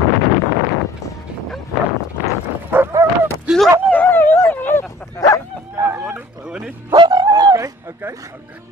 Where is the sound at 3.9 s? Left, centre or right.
Left.